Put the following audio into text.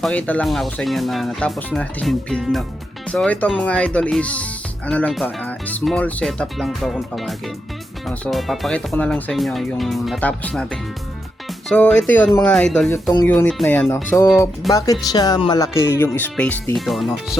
Pakita lang ako sa inyo na natapos na natin yung build, no. So ito mga idol is ano lang to, small setup lang to kung tawagin. No, so papakita ko na lang sa inyo yung natapos natin. So ito yon mga idol, yung tong unit na yan, no. So bakit siya malaki yung space dito, no? So